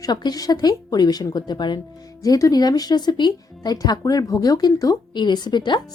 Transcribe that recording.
সব কিছুর সাথেই পরিবেশন করতে পারেন। যেহেতু নিরামিষ রেসিপি, তাই ঠাকুরের ভোগেও কিন্তু এই রেসিপিটা।